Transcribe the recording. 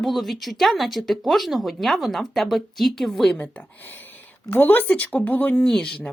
Було відчуття, наче ти кожного дня вона в тебе тільки вимита. Волосечко було ніжне.